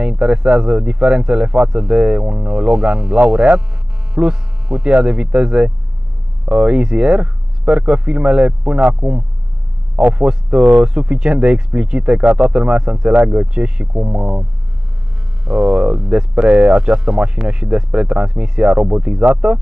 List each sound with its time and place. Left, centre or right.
0.0 s speech: centre
13.1 s speech: right